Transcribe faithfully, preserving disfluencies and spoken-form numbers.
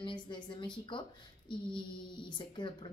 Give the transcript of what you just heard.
Desde México y se quedó.